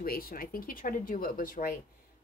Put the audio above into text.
I think you try to do what was right.